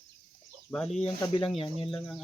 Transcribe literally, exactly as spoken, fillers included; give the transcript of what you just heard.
Bali, yung kabilang yan, yun lang ang